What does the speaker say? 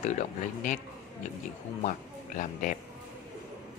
Tự động lấy nét, nhận diện khuôn mặt, làm đẹp.